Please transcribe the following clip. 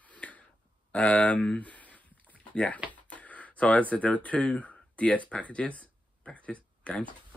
Yeah. So as I said, there are two DS packages, games.